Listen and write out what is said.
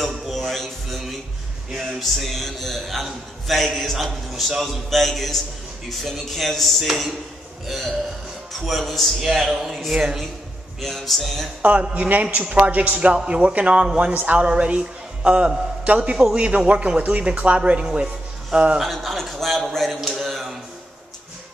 Boy, you feel me? You know what I'm saying? I'm in Vegas. I've been doing shows in Vegas. You feel me? Kansas City, Portland, Seattle. You feel me? You know what I'm saying? You named two projects you're working on. One is out already. Tell the people who you've been working with, who you've been collaborating with. I done collaborated with.